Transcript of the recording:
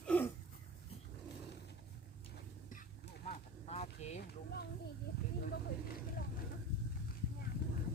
ลูกมากกับตาเขลง